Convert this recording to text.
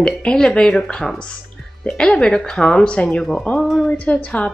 The elevator comes. The elevator comes and you go all the way to the top.